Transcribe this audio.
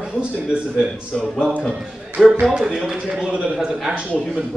Hosting this event, so welcome. We're probably the only table over there that has an actual human.